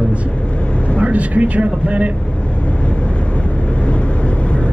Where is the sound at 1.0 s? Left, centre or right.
Right.